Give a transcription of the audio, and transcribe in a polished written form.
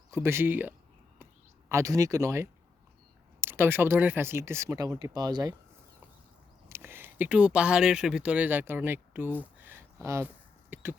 খুব বেশি আধুনিক নয়, তবে সব ধরনের ফ্যাসিলিটিস মোটামুটি পাওয়া যায়। একটু পাহাড়ের ভিতরে, যার কারণে একটু একটু।